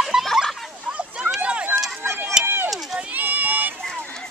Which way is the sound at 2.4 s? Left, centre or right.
Right.